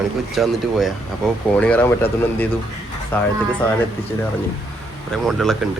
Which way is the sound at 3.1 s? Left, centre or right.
Centre.